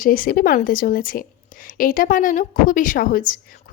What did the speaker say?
Recipe বানাতে চলেছি। এইটা বানানো খুবই সহজ।